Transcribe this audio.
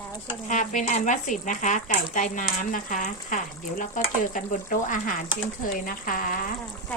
ค่ะเป็นอันว่าสิทธิ์นะคะ ไก่ใต้น้ำนะคะค่ะ เดี๋ยวเราก็เจอกันบนโต๊ะอาหารเช่นเคยนะคะ ค่ะ